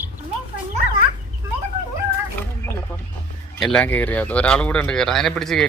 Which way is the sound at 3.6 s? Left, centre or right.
Centre.